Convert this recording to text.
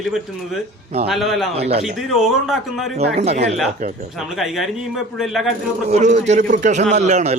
പറ്റുന്നത് നല്ലതല്ല. പക്ഷെ ഇത് രോഗം ഉണ്ടാക്കുന്ന ഒരു ബാക്ടീരിയ അല്ല. പക്ഷെ നമ്മൾ കൈകാര്യം ചെയ്യുമ്പോൾ എപ്പോഴും എല്ലാ കാര്യത്തിലും ഒരു ചെറിയ പ്രിക്കോഷൻ നല്ലതാണ്.